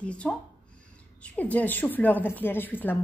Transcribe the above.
ديتو شوية ديال الشوفلور، درت ليه غير شوية.